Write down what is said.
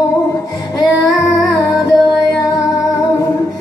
Rien de rien.